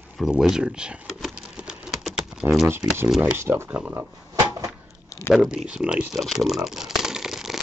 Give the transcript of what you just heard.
For the Wizards. There must be some nice stuff coming up. Better be some nice stuff coming up.